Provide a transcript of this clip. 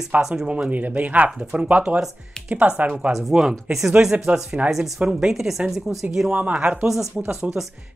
Passam de uma maneira bem rápida. Foram 4 horas que passaram quase voando. Esses dois episódios finais, eles foram bem interessantes e conseguiram amarrar todas as pontas soltas.